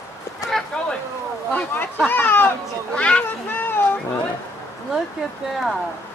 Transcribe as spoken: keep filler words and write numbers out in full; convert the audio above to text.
Going. Watch out! Caleb, move! Look at that.